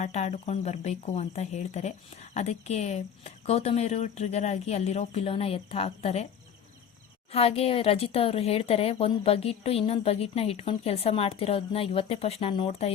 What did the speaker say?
ಆಟ ಆಡ್ಕೊಂಡು ಬರಬೇಕು ಅಂತ ಹೇಳ್ತಾರೆ. ಅದಕ್ಕೆ ಗೌತಮಿಯವರು ಟ್ರಿಗರ್ ಆಗಿ ಅಲ್ಲಿರೋ ಪಿಲೋನ ಎತ್ತ ಹಾಕ್ತಾರೆ. ಹಾಗೆ ರಜಿತ್ ಅವರು ಹೇಳ್ತಾರೆ, ಒಂದು ಬಗಿಟ್ಟು ಇನ್ನೊಂದು ಬಗಿಟ್ನ ಇಟ್ಕೊಂಡು ಕೆಲಸ ಮಾಡ್ತಿರೋದನ್ನ ಇವತ್ತೇ ಫಸ್ಟ್ ನಾನು ನೋಡ್ತಾ.